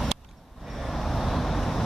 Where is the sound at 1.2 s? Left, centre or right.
Centre.